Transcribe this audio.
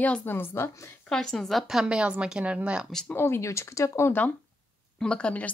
Yazdığınızda karşınıza pembe yazma kenarında yapmıştım. O video çıkacak. Oradan bakabilirsiniz.